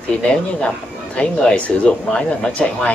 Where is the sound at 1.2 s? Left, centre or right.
Left.